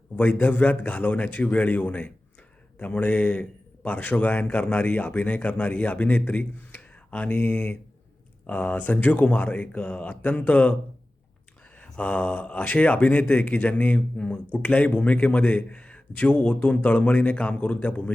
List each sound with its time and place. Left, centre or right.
0.2 s speech: left
11.8 s a man's voice: left